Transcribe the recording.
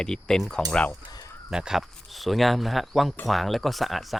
ที่เต็นท์ของเรา นะครับ สวยงามนะฮะกว้างขวางและก็สะอาดสะ